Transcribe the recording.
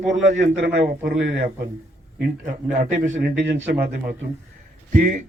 जी यंत्रणा वापरलेली आहे आपण आर्टिफिशियल इंटेलिजन्सच्या माध्यमातून ती.